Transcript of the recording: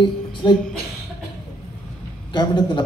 It's like काय म्हणतात त्याला.